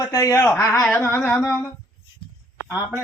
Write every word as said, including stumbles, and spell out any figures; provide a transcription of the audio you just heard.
બતાવી હેળો. હા હા, હેલો હેલો hello hello. આપણે.